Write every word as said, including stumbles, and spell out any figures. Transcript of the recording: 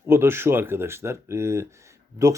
O da şu arkadaşlar. E,